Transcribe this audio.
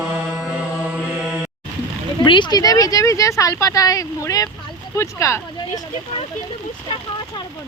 বৃষ্টিতে ভিজে ভিজে শালপাতায় ঘুরে ফুচকা। কিন্তু ফুচকা খাওয়া ছাড়বো।